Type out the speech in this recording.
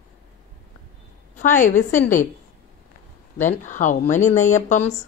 5, isn't it? Then how many Neyyappams